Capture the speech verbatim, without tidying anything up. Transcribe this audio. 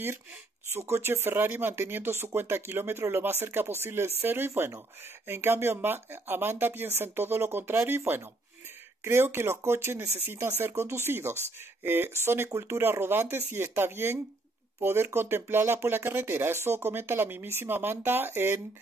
Su coche Ferrari manteniendo su cuenta kilómetros lo más cerca posible del cero y bueno. En cambio, Amanda piensa en todo lo contrario y bueno. Creo que los coches necesitan ser conducidos. Eh, son esculturas rodantes y está bien poder contemplarlas por la carretera. Eso comenta la mismísima Amanda en